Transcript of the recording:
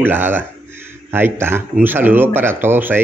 Chulada. Ahí está. Un saludo para todos ellos.